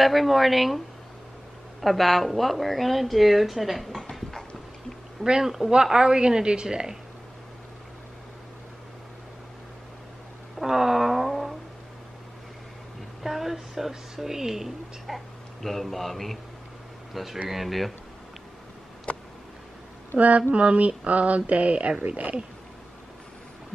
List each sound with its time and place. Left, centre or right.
0.0 s a woman's voice: centre
5.2 s a woman's voice: right
10.6 s a sound: centre
13.2 s speech: centre
20.2 s speech: right